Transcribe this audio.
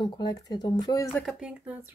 Kolekcję, to mówię, o Jezu, jaka piękna,